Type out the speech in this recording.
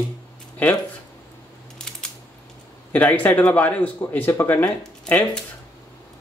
F, right side वाला बार है उसको ऐसे पकड़ना है, F।